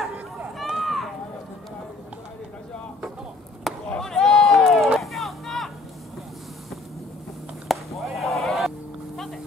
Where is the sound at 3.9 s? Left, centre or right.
Centre.